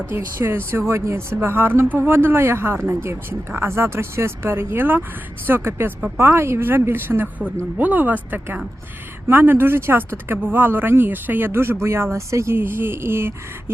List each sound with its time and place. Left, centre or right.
0.1 s speech: right